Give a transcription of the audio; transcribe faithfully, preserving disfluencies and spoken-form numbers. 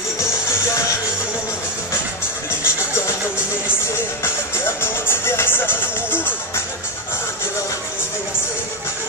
Минуту я живу, лишь когда мы вместе, я одну тебя зову, ангелом небесным.